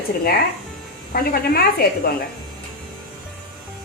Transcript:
வச்சுருங்க. கொஞ்சம் கொஞ்சமாக சேர்த்துக்கோங்க.